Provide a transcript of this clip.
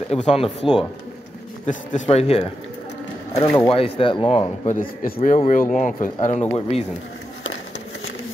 It was on the floor. This right here. I don't know why it's that long, but it's real, real long for I don't know what reason.